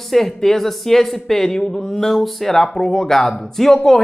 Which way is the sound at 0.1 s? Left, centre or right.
Centre.